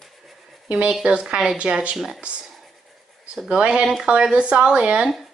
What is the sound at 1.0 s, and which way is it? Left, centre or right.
Speech, centre.